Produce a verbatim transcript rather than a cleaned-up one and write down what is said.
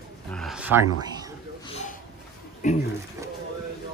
Uh, finally.